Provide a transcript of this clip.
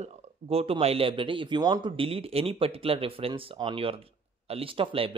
Go to my library. If you want to delete any particular reference on your list of library.